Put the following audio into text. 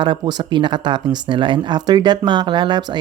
Para po sa pinaka-toppings nila. And after that, mga kalalabs, ay